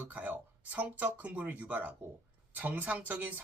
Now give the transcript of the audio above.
자극하여 성적 흥분을 유발하고 정상적인